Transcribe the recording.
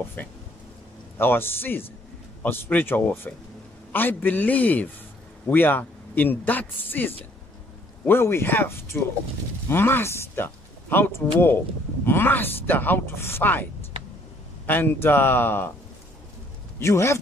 Warfare, our season of spiritual warfare. I believe we are in that season where we have to master how to war, master how to fight. And you have